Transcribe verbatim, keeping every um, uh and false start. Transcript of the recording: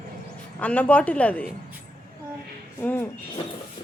అన్న బాటిల్ అది. ఉమ్.